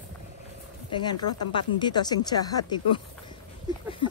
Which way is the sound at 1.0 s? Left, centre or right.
Centre.